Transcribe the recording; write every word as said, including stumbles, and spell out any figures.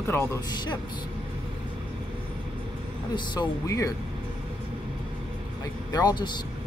Look at all those ships. That is so weird. Like, they're all just